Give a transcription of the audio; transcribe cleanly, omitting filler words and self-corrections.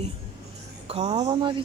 Кава навіть.